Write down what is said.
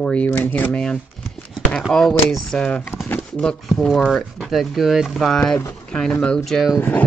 For you in here, man. I always look for the good vibe kind of mojo for the